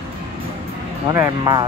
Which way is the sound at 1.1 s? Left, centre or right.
Centre.